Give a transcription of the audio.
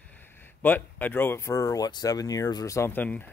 But I drove it for, what, 7 years or something.